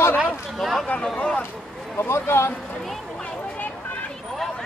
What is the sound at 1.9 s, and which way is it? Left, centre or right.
Speech, left.